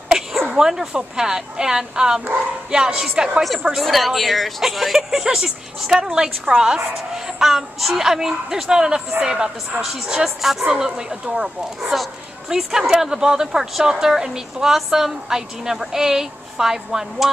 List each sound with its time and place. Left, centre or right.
0.1 s a woman's voice: centre
3.7 s a woman's voice: centre
11.9 s a woman's voice: centre